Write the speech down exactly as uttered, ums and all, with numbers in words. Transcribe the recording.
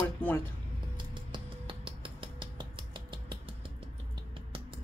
Mult, mult!